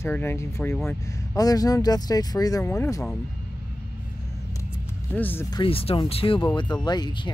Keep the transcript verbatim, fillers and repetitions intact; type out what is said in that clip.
third, nineteen forty-one. Oh, there's no death date for either one of them. This is a pretty stone too, but with the light you can't.